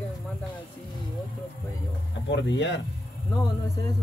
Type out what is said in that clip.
Mandan así otros, pues yo. A pordillar. No, no es eso.